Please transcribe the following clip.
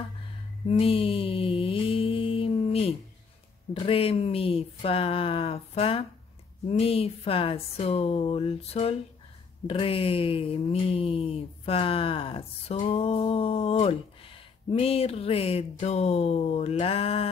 Mi, mi, re, mi, fa, fa, mi, fa, sol, sol, re, mi, fa, sol, mi, re, do, la.